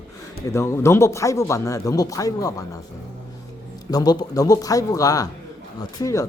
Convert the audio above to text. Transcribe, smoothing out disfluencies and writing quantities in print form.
Number 5 맞나요? Number 5가 만났어. Number 5가 틀려.